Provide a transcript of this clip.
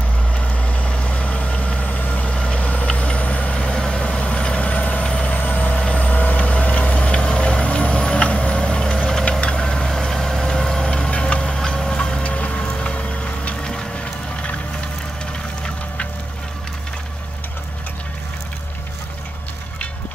(no speech)